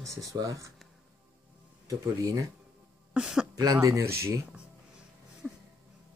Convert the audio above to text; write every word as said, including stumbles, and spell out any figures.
Ce soir, Topolina, plein d'énergie.